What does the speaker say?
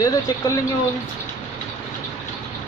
दे दो, चेक कर लेंगे वो भी।